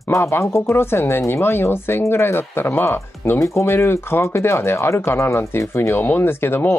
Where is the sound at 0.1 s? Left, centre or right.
Left.